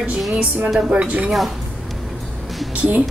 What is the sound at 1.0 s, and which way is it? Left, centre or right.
Speech, right.